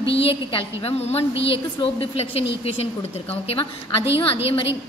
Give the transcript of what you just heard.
பிஏக்கு calculate பண்ண, moment பிஏக்கு slope deflection equation கொடுத்துருக்கேன், ஓகேவா? அதையும் அதே மாதிரி.